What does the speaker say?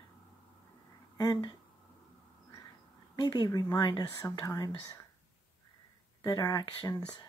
And maybe remind us sometimes that our actions